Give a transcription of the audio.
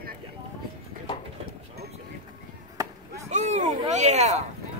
Ooh, yeah!